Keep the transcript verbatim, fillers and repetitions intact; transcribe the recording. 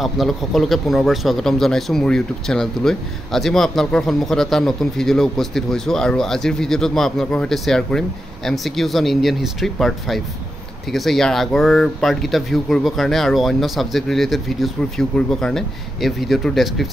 আপোনালোক সকলোকে পুনৰবাৰ স্বাগতম জনাইছোঁ মোৰ ইউটিউব চেনেলটোলৈ। আজি মই আপোনালোকৰ সন্মুখত এটা নতুন ভিডিঅ'লৈ উপস্থিত হৈছোঁ আৰু আজিৰ ভিডিঅ'টোত মই আপোনালোকৰ সৈতে share Karim M C Qs on Indian history part five. ঠিক আছে, ইয়াৰ আগৰ পাৰ্টকেইটা ভিউ কৰিবৰ কাৰণে আৰু অন্য ছাবজেক্ট ৰিলেটেড ভিডিঅ'জবোৰ ভিউ কৰিবৰ কাৰণে এই ভিডিঅ'টোৰ ডেছক্ৰিপশ্যন।